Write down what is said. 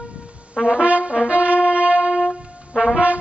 (no speech)